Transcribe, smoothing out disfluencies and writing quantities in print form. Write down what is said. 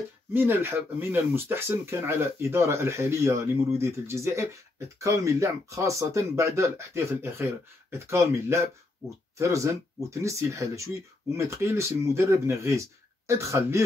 من المستحسن كان على الإدارة الحالية لمولودية الجزائر تكالمي اللعب، خاصة بعد الأحداث الأخيرة، تكالمي اللعب وترزن وتنسي الحالة شوي وما تقيلش المدرب نغيز، ادخل.